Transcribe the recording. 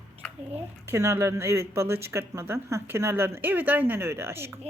Şöyle. Kenarlarını, evet, balığı çıkartmadan. Hah, kenarlarını. Evet, aynen öyle aşkım.